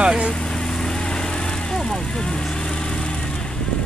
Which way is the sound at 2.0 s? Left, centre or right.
Centre.